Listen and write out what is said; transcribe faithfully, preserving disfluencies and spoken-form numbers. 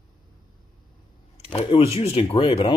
It was used in gray, but I don't.